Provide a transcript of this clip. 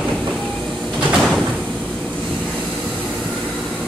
(no speech)